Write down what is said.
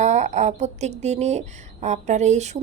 প্রত্যেক দিনই আপনার এই।